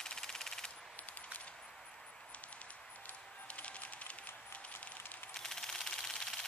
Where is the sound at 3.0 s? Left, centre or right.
Left.